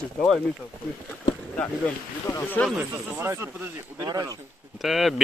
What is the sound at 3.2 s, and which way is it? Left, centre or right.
Speech, right.